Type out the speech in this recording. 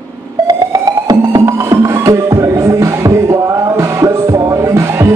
Get crazy, get wild, let's party.